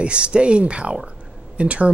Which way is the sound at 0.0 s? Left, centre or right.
Right.